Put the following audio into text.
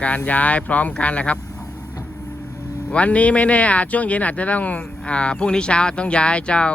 การย้ายพร้อมกันแหละครับ วันนี้ไม่แน่อาจช่วงเย็นอาจจะต้องพรุ่งนี้เช้าต้องย้ายเจ้า